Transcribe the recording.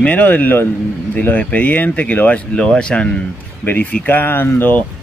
Primero de los expedientes, que lo vayan verificando.